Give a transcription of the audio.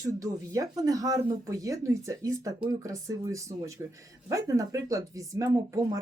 Чудові, як вони гарно поєднуються із такою красивою сумочкою. Давайте, наприклад, візьмемо помаранчевий.